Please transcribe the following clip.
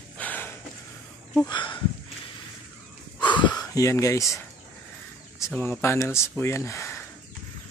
Yan guys. Sa mga panels po yan.